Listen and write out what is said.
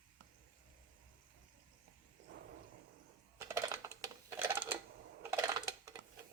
(no speech)